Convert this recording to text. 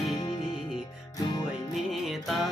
ด้วยเมตตา